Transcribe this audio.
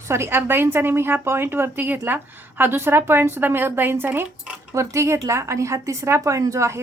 Sorry, अर्धा इंचाने मी हा point वरती घेतला. हा दुसरा पॉईंटसुद्धा मी अर्धा इंचाने वरती घेतला आणि हा तिसरा पॉईंट जो आहे.